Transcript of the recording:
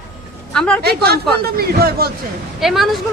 আমরা আর কি করব? এই মানুষগুলো।